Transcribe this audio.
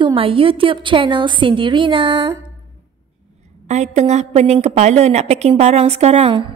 To my YouTube channel Cinderina. I tengah pening kepala nak packing barang sekarang.